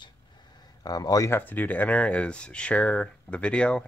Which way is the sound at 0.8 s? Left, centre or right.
Left.